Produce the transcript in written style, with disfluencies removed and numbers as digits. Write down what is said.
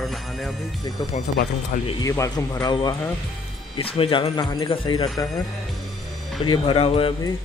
नहाने अभी देखो कौन सा बाथरूम खाली है। ये बाथरूम भरा हुआ है, इसमें ज़्यादा नहाने का सही रहता है, पर ये भरा हुआ है अभी।